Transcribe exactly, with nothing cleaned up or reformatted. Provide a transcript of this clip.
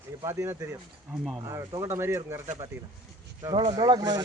நீங்கள் பார்த்தீங்கன்னா தெரியும். ஆமாம் ஆமாம். தொங்கட்ட மாதிரியே இருக்கும் கரெக்டாக பார்த்தீங்கன்னா. டோலா டோலாக் மாதிரி.